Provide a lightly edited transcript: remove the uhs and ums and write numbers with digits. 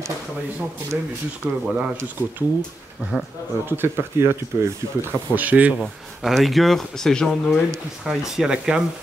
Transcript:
Tu peux travailler sans problème jusqu'au tour. Toute cette partie-là, tu peux te rapprocher. Ça va. À rigueur, c'est Jean-Noël qui sera ici à la cam.